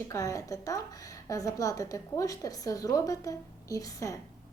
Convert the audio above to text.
Чекаєте там, заплатите кошти, все зробите і все.